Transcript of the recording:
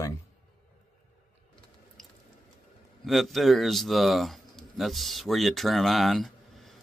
That there is that's where you turn it on.